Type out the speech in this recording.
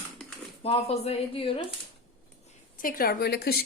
Muhafaza ediyoruz. Tekrar böyle kış